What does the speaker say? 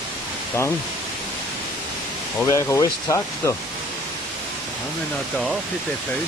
Dann habe ich euch alles gezeigt da. Haben wir noch da für die Felsen.